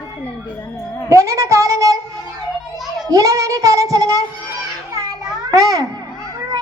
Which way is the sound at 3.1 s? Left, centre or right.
Right.